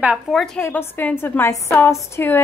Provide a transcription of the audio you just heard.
About 4 tablespoons of my sauce to